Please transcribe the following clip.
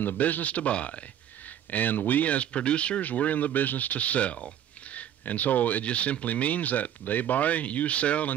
The business to buy, and we as producers, we're in the business to sell. And so it just simply means that they buy, you sell, and